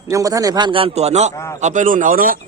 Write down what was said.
ยังบ่ทันได้ผ่านการตรวจเนาะเอาไปรุ่นเอาเนาะ